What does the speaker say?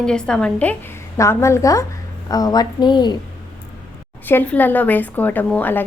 ఏం చేస్తామంటే నార్మల్గా వాటిని షెల్ఫ్లలో వేసుకోవటము, అలాగే.